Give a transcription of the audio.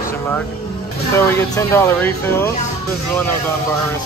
Mug. So we get $10 refills. This is the one that was on bar.